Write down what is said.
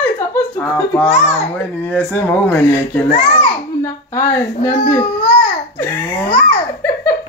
It's supposed to Hapana, mweni nimesema wewe umeniekelea. Haya, niambie.